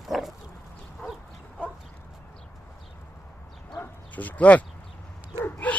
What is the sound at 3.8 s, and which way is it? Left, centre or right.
Bow-wow, left.